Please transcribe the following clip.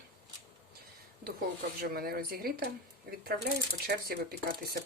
Духовка вже в мене розігріта. Відправляю по черзі випікатися.